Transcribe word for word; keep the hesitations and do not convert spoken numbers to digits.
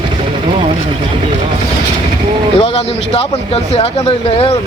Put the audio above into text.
ಇವಾಗ ನಿಮ್ಮ ಸ್ಟಾಫನ್ನು ಕಳಿಸಿ, ಯಾಕಂದ್ರೆ ಇಲ್ಲಿ.